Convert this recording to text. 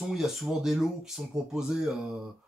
Il y a souvent des lots qui sont proposés.